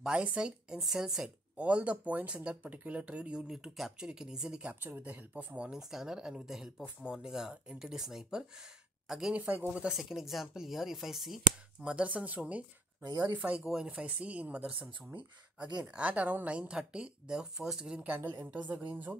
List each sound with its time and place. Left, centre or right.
0.0 s speech: centre
1.6 s speech: right
5.0 s speech: right
5.7 s speech: centre
9.4 s speech: right
9.7 s speech: centre
11.8 s speech: right
16.1 s speech: right
16.5 s speech: centre
18.0 s speech: right